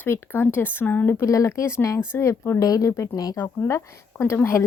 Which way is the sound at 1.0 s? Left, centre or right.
Left.